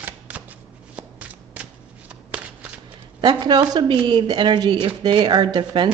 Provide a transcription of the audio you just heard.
That could also be the energy if they are defensive.